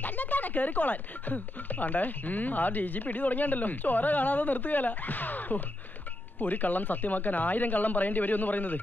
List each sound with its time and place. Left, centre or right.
0.0 s speech: left